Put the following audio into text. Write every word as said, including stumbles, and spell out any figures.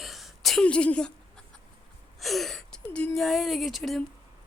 Tüm dünya. Tüm dünyayı ele geçirdim.